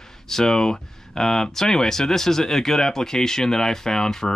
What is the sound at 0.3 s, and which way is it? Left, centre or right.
Speech, centre.